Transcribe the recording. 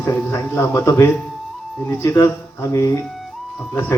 सांगितला मतभेद, निश्चितच आम्ही आपल्या.